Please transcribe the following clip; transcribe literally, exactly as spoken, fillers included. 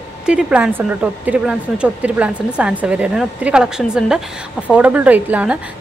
ഒത്തിരി പ്ലാന്റ്സ് ഉണ്ട് കേട്ടോ. ഒത്തിരി പ്ലാന്റ്സ് എന്ന് വെച്ചാൽ ഒത്തിരി പ്ലാന്റ്സ് ഉണ്ട്. സാൻസവേരിയ ഒത്തിരി കളക്ഷൻസ് ഉണ്ട്. അഫോർഡബിൾ റേറ്റിലാണ്.